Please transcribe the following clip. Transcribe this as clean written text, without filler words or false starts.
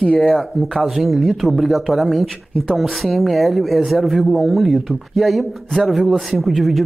Que é, no caso, em litro obrigatoriamente, então 100 ml é 0,1 litro. E aí, 0,5 dividido